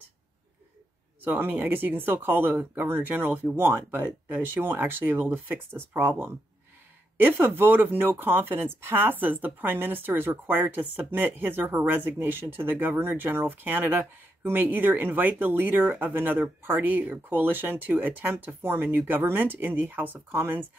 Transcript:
So, I mean, I guess you can still call the Governor General if you want, but she won't actually be able to fix this problem. If a vote of no confidence passes, the Prime Minister is required to submit his or her resignation to the Governor General of Canada, who may either invite the leader of another party or coalition to attempt to form a new government in the House of Commons.